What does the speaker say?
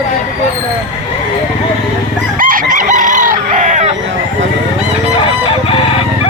(no speech)